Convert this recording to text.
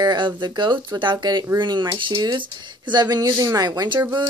Of the goats without ruining my shoes, because I've been using my winter boots.